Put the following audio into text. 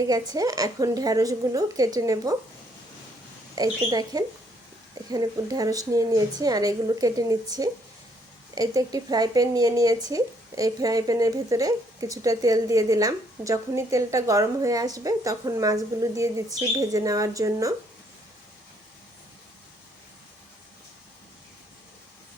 গেছে, এখন ঢেঁড়সগুলো কেটে নেব। এই তো দেখেন, এখানে ঢেঁড়স নিয়ে নিয়েছি আর এগুলো কেটে নিচ্ছি। এই তো একটি ফ্রাই প্যান নিয়ে নিয়েছি। এই ফ্রাই প্যানের ভেতরে কিছুটা তেল দিয়ে দিলাম। যখনই তেলটা গরম হয়ে আসবে তখন মাছগুলো দিয়ে দিচ্ছি ভেজে নেওয়ার জন্য।